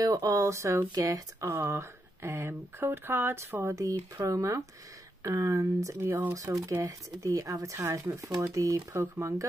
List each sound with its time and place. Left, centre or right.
0.0 s speech: right
8.4 s speech: right